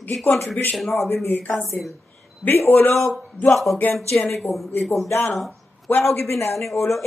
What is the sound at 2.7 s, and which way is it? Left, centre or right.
Speech, left.